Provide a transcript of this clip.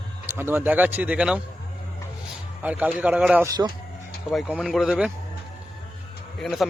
আর তোমার দেখাচ্ছি, দেখে নাও। আর কালকে কারা কারা আসছো সবাই কমেন্ট করে দেবে। এখানে সব।